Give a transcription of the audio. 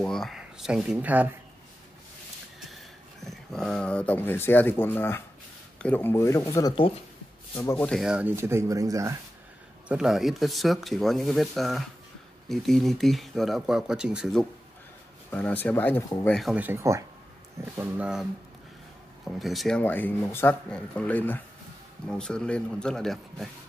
Xanh tím than. Và tổng thể xe thì còn cái độ mới nó cũng rất là tốt, các bác có thể nhìn trên hình và đánh giá rất là ít vết xước, chỉ có những cái vết niti niti do đã qua quá trình sử dụng và là xe bãi nhập khẩu về không thể tránh khỏi. Còn tổng thể xe ngoại hình màu sắc còn lên màu sơn lên còn rất là đẹp. Đây.